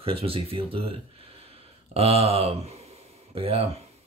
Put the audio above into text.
Christmassy feel to it. But yeah.